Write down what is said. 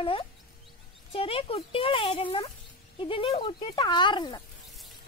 ചെറിയ കുട്ടികൾ 7 എണ്ണം, ഇതിനെയും കൂട്ടിയിട്ട് 6 എണ്ണം.